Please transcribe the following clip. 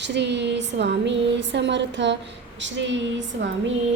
Shri Swami Samarth. Shri Swami.